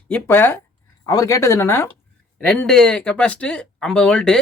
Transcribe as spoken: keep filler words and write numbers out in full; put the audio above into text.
இப்போ அவர் கேட்டது என்னென்னா, ரெண்டு கெப்பாசிட்டி ஐம்பது வோல்ட்டு.